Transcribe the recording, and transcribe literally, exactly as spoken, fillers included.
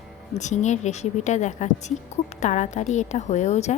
ঝিঙের রেসিপিটা দেখাচ্ছি। খুব তাড়াতাড়ি এটা হয়েও যায়।